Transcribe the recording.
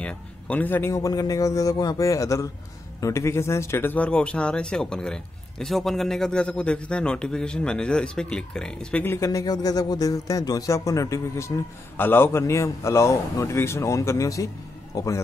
है। फ़ोन की setting open करने के बाद आपको यहाँ पे other notification status bar का ऑप्शन आ रहा है, इसे ओपन करें। इसे ओपन करने के बाद आपको देख सकते हैं नोटिफिकेशन मैनेजर, इस पर क्लिक करें। इस पर क्लिक करने के बाद आपको देख सकते हैं जो से आपको नोटिफिकेशन अलाउ करनी है, allow notification on करनी है, उसी ओपन कर।